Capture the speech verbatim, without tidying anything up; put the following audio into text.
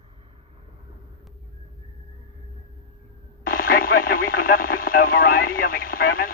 Great question. We conduct a variety of experiments.